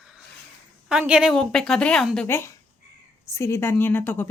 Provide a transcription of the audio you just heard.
ಹಾಗೇನೆ ಹೋಗ್ಬೇಕಾದ್ರೆ ಒಂದುವೆ ಸಿರಿಧಾನ್ಯನ ತಗೋಬೇಕು.